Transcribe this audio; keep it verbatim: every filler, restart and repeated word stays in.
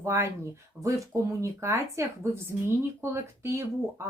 Ви в комунікаціях, ви в зміні колективу.